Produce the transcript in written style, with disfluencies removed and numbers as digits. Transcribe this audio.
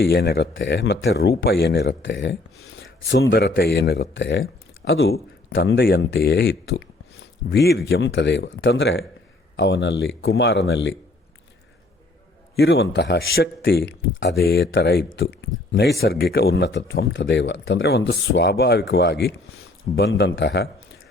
ಏನಿರುತ್ತೆ ಮತ್ತು ರೂಪ ಏನಿರುತ್ತೆ, ಸುಂದರತೆ ಏನಿರುತ್ತೆ, ಅದು ತಂದೆಯಂತೆಯೇ ಇತ್ತು. ವೀರ್ಯಂ ತದೇವ ಅಂತಂದರೆ ಅವನಲ್ಲಿ, ಕುಮಾರನಲ್ಲಿ ಇರುವಂತಹ ಶಕ್ತಿ ಅದೇ ಥರ ಇತ್ತು. ನೈಸರ್ಗಿಕ ಉನ್ನತತ್ವಂ ತದೇವ ಅಂತಂದರೆ ಒಂದು ಸ್ವಾಭಾವಿಕವಾಗಿ ಬಂದಂತಹ.